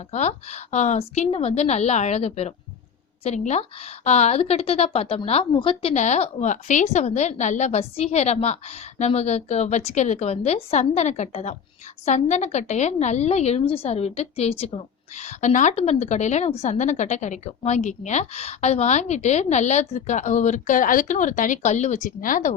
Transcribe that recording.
Skin வந்து நல்லா அழகு பெறும். சரிங்களா? அதுக்கு அடுத்ததாக பார்த்தோம்னா முகத்தின ஃபேஸை வந்து நல்லா வசீகரமாக நமக்கு வச்சுக்கிறதுக்கு வந்து சந்தனக்கட்டை தான். சந்தனக்கட்டையை நல்லா எலுமிச்சை சாறு விட்டு தேய்ச்சிக்கணும். நாட்டு மருந்து கடையில் நமக்கு சந்தனக்கட்டை கிடைக்கும், வாங்கிக்கங்க. அது வாங்கிட்டு நல்லா அதுக்குன்னு ஒரு தனி கல் வச்சுக்கங்க. அதை.